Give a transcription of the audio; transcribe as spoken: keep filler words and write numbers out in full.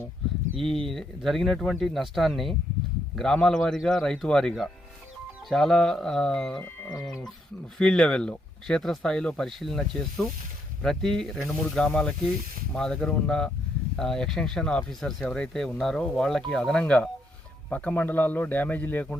ఈ జరిగినటువంటి నష్టాన్ని గ్రామాల వారీగా, రైతు వారీగా చాలా ఆ, ఫీల్డ్ లెవెల్లో, క్షేత్రస్థాయిలో పరిశీలన చేస్తూ ప్రతి రెండు మూడు గ్రామాలకి మా దగ్గర ఉన్న ఎక్స్టెన్షన్ ఆఫీసర్స్ ఎవరైతే ఉన్నారో వాళ్ళకి అదనంగా పక్క మండలాల్లో డ్యామేజ్ లేకుండా.